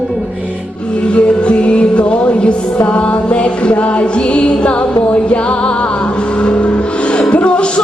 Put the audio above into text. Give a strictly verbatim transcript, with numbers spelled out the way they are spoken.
І єдиною стане країна моя. Прошу.